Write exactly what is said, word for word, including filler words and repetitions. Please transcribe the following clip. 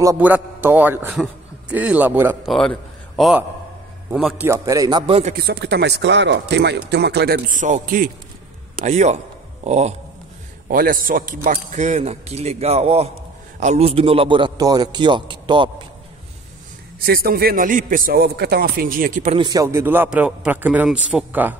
Laboratório. Que laboratório. Ó, vamos aqui, ó. Pera aí, na banca aqui, só porque tá mais claro, ó. Tem uma, tem uma clareira do sol aqui. Aí, ó. Ó. Olha só que bacana, que legal, ó. A luz do meu laboratório aqui, ó. Que top. Vocês estão vendo ali, pessoal? Ó, vou catar uma fendinha aqui para não enfiar o dedo lá, para a câmera não desfocar.